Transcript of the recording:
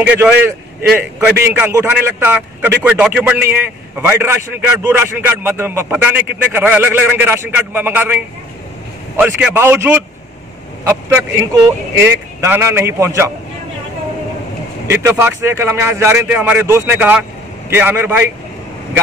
के जो है कभी इनका अंगूठा नहीं लगता, कभी कोई डॉक्यूमेंट नहीं है, white ration card, blue ration card, पता नहीं कितने अलग अलग रंग के राशन कार्ड मंगा रहे हैं और इसके बावजूद अब तक इनको एक दाना नहीं पहुंचा। इत्तेफाक से कल हम यहाँ से जा रहे थे, हमारे दोस्त ने कहा कि आमिर भाई।